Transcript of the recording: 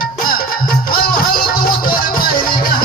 हळूहळू तू उतर पायरी.